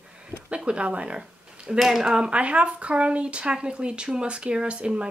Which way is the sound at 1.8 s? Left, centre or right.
Centre.